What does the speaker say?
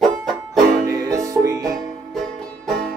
Honey sweet.